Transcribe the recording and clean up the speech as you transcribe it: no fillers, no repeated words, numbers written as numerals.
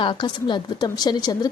ఆకాశంలో అద్భుతం. శని చంద్ర.